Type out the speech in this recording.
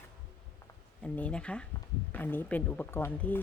อันนี้นะคะ อันนี้เป็นอุปกรณ์ที่